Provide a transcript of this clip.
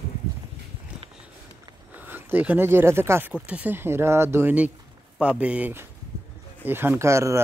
তো এখানে যে এরা যে কাজ করতেছে, এরা দৈনিক পাবে এখানকার।